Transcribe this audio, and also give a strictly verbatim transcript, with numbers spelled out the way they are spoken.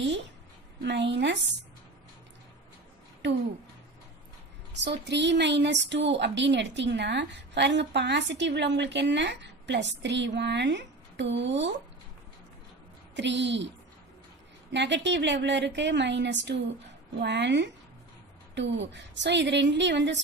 Minus two. So three minus two அப்படின்னு எடுத்தீங்கன்னா பாருங்க, பாசிட்டிவ்ல உங்களுக்கு என்ன? Plus three, one two three. நெகட்டிவ்ல எவ்வளோ இருக்கு? Minus two, one two. So இது ரெண்டுலேயும் வந்து.